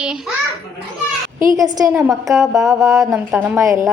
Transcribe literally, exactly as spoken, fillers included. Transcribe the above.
ಈಗಷ್ಟೇ ನಮ್ಮ ಅಕ್ಕ, ಬಾವ, ನಮ್ಮ ತನಮ್ಮ ಎಲ್ಲ.